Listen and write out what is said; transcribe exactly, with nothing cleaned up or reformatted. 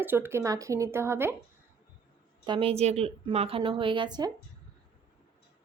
চটকে মাখিয়ে নিতে হবে। তো আমি এই যে মাখানো হয়ে গেছে।